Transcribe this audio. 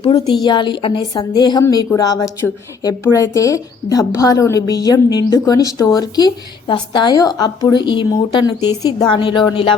ఎప్పుడు తీయాలి అనే సందేహం మీకు రావచ్చు. ఎప్పుడైతే డబ్బాలోని బియ్యం నిండుకొని స్టోర్కి వస్తాయో అప్పుడు ఈ మూటను తీసి దానిలోని.